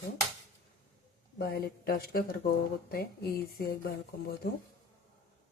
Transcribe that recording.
ಬಾಯಲ್ಲಿಟ್ಟಷ್ಟಕ್ಕೆ ಕರ್ಗೋಗುತ್ತೆ, ಈಸಿಯಾಗಿ ಮಾಡ್ಕೊಬೋದು.